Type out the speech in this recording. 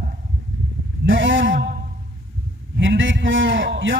Noon, hindi ko